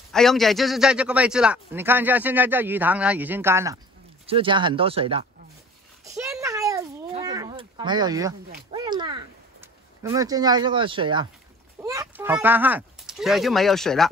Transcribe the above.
阿勇姐就是在这个位置了，你看一下，现在这鱼塘呢已经干了，之前很多水的。现在还有鱼吗？没有鱼。为什么？那么现在这个水啊，好干旱，所以就没有水了。